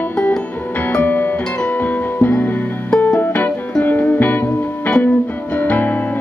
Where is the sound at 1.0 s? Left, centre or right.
Left.